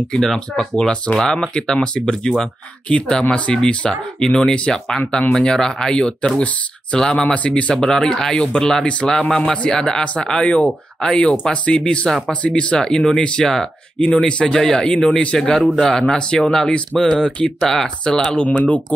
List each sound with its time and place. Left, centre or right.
0.1 s speech: centre; by 7.8 s left
7.8 s speech: centre
15.1 s speech: centre